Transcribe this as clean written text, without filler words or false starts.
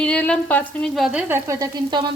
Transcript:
ফিরে এলাম 5 মিনিট বাদে। দেখো এটা কিন্তু আমাদের।